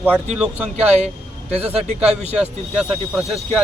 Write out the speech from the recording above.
वाढती लोकसंख्या आहे त्याच्यासाठी काय विषय असतील त्यासाठी प्रशासकीय.